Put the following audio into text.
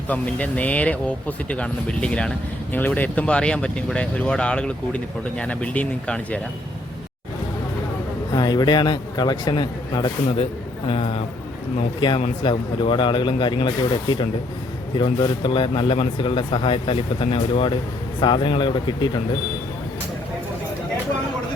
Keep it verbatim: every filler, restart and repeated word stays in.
പമ്പിന്റെ നേരെ ഓപ്പോസിറ്റ് കാണുന്ന ബിൽഡിങ്ങിലാണ്. നിങ്ങളിവിടെ എത്തുമ്പോൾ അറിയാൻ പറ്റും, ഇവിടെ ഒരുപാട് ആളുകൾ കൂടി നിൽപ്പുണ്ട്. ഞാൻ ആ ബിൽഡിംഗ് നിങ്ങൾക്ക് കാണിച്ചു തരാം. ആ, ഇവിടെയാണ് കളക്ഷന് നടക്കുന്നത്. ആ, നോക്കിയാൽ മനസ്സിലാവും, ഒരുപാട് ആളുകളും കാര്യങ്ങളൊക്കെ ഇവിടെ എത്തിയിട്ടുണ്ട്. തിരുവനന്തപുരത്തുള്ള നല്ല മനസ്സുകളുടെ സഹായത്താൽ ഇപ്പോൾ തന്നെ ഒരുപാട് സാധനങ്ങൾ ഇവിടെ കിട്ടിയിട്ടുണ്ട്.